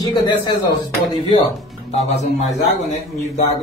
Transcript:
Dica dessa reserva, vocês podem ver, ó, não tá vazando mais água, né? O nível da água.